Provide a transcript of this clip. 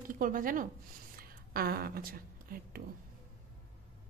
কি করবা জানো? আচ্ছা, একটু।